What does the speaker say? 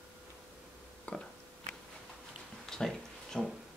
Godt. 3, 2.